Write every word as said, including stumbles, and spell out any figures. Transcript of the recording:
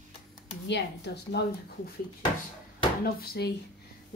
And yeah, it does loads of cool features. And obviously